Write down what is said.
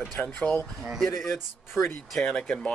Potential. It's pretty tannic and